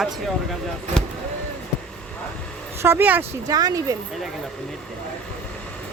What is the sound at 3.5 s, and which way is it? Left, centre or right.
Speech, right.